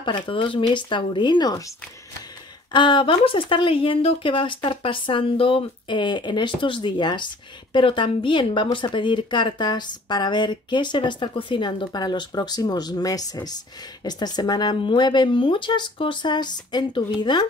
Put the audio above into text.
Para todos mis taurinos. Vamos a estar leyendo qué va a estar pasando en estos días, pero también vamos a pedir cartas para ver qué se va a estar cocinando para los próximos meses. Esta semana mueve muchas cosas en tu vida.